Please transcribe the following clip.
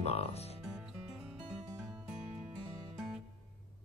ます。